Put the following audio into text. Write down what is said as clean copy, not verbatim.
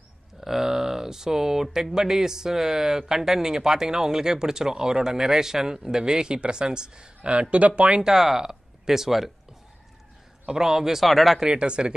So tech buddies content நீங்கள் பார்த்தீங்கன்னா உங்களுக்கே பிடிச்சிரும். அவரோட narration, the way he presents, to the பாயிண்ட்டாக பேசுவார். அப்புறம் ஆப்வியஸாக அடடா கிரியேட்டர்ஸ் இருக்குது.